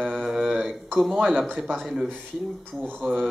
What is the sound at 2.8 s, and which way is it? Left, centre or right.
Speech, centre.